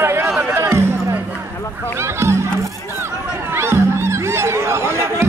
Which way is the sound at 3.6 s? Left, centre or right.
Right.